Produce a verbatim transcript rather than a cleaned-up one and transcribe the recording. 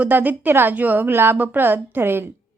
बुधादित्य राजयोग लाभप्रद ठरेल.